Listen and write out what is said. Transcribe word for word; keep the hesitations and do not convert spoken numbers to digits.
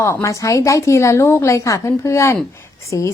ออกมาใช้ได้ทีละลูกเลยค่ะเพื่อนๆ สี